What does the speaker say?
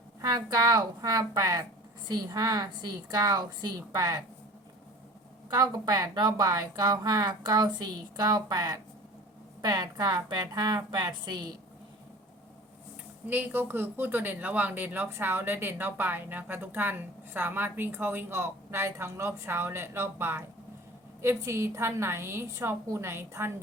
59 58 45 49 48 9 กับ 8 รอบบ่าย 95 94 98 8 ค่ะ 85 84 นี่ก็คือคู่ตัวเด่นระหว่างเด่นรอบเช้าและเด่นรอบบ่ายนะคะทุกท่านสามารถวิ่งเข้าวิ่งออกได้ทั้งรอบเช้าและรอบบ่าย FC ท่านไหนชอบคู่ไหนท่าน